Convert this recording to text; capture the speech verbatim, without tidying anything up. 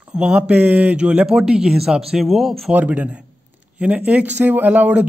वहाँ पे जो लेपोटी के हिसाब से वो फॉरबिडन है, यानी एक से वो अलाउड है।